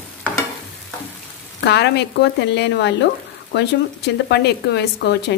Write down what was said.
కారం ఎక్కువ తినలేని వాళ్ళు కొంచెం చింతపండు ఎక్కువ వేసుకోవచ్చు.